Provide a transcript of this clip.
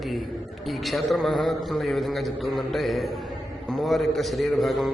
ఈ క్షేత్ర మహాత్మ్యంలో ఏ విధంగా చెప్తుందంటే, అమ్మవారి యొక్క శరీర భాగం.